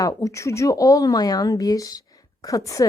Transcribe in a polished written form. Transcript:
Uçucu olmayan bir katı.